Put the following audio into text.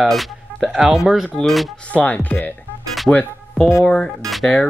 Have the Elmer's Glue Slime Kit with 4 very